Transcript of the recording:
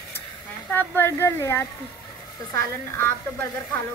आप बर्गर ले आती। तो सालन आप तो बर्गर खा लो।